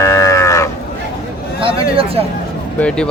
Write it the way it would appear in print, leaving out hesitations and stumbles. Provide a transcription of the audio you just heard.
হ্যাঁ, বেটি বাচ্চা। বেটি।